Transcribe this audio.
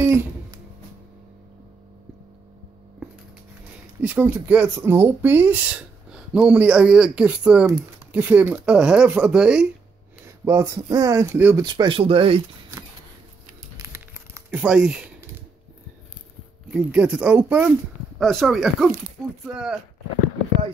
He's going to get a whole piece. Normally I give him a half a day, but a little bit special day. If I can get it open. Sorry, I'm going to put you guys.